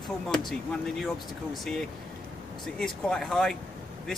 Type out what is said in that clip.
Full Monty, one of the new obstacles here. So it is quite high. This